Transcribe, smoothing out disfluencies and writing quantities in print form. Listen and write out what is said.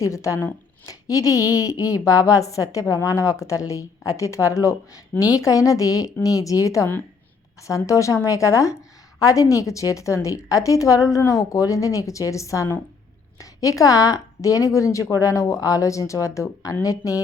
తీరుతాను. ఇది ఈ బాబా సత్య ప్రమాణవాక్కు తల్లి. అతి త్వరలో నీకైనది నీ జీవితం సంతోషమే కదా, అది నీకు చేరుతుంది. అతి త్వరలో నువ్వు కోరింది నీకు చేరుస్తాను. ఇక దేని గురించి కూడా నువ్వు ఆలోచించవద్దు. అన్నిటినీ.